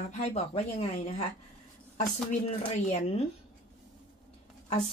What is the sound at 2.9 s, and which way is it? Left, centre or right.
Speech, left.